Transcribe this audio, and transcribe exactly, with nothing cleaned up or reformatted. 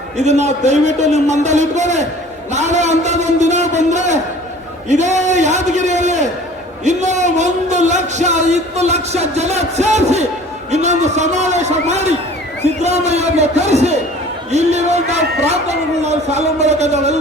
ಇದನ್ನ ದಯವಿಟ್ಟು ನಿಮ್ಮ ಮನದಲ್ಲಿ ಇಟ್ಕೊಳ್ಳಿ. ನಾಳೆ ಅಂತದೊಂದು ದಿನ ಬಂದ್ರೆ ಇದೇ ಯಾದಗಿರಿಯಲ್ಲಿ ಇನ್ನೂ ಒಂದು ಲಕ್ಷ ಹತ್ತು ಲಕ್ಷ ಜನ ಸೇರಿಸಿ ಇನ್ನೊಂದು ಸಮಾವೇಶ ಮಾಡಿ, ಸಿದ್ದರಾಮಯ್ಯವ್ರನ್ನ ಕರೆಸಿ, ಇಲ್ಲಿರುವಂತಹ ಪ್ರಾಬ್ಲಮ್ಗಳು ನಾವು ಸಾಲ್ವ್ ಮಾಡೋಕೆ ನಾವೆಲ್ಲ.